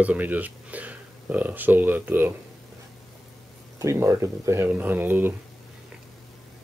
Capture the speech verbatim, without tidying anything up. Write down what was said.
Them. He just uh, sold at the flea market that they have in Honolulu.